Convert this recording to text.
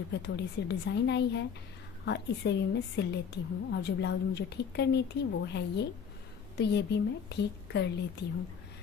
पे थोड़ी सी डिज़ाइन आई है और इसे भी मैं सिल लेती हूँ। और जो ब्लाउज़ मुझे ठीक करनी थी वो है ये, तो ये भी मैं ठीक कर लेती हूँ।